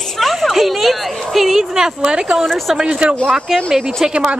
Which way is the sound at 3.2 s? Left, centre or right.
Centre.